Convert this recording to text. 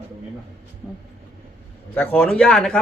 แต่ขออนุญาตนะครับ